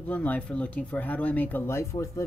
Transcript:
In life are looking for, how do I make a life worth living?